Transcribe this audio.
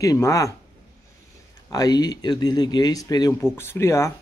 Queimar, aí eu desliguei, esperei um pouco esfriar.